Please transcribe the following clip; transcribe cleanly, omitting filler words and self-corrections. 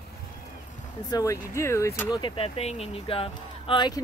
And so what you do is you look at that thing and you go, oh, I can